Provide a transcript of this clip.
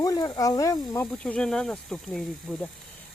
Колір, але, мабуть, уже на наступний рік буде.